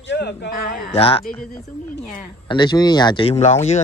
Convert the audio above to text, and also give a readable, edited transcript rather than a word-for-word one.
Dạ. Đi xuống dưới nhà. Anh đi xuống dưới nhà chị Hồng Loan dưới.